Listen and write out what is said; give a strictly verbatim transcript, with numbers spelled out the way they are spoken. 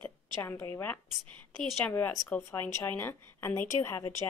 Jamberry wraps. These Jamberry wraps are called Fine China, and they do have a gel.